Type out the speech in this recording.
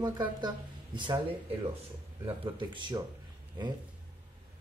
Carta y sale el oso, la protección, ¿eh?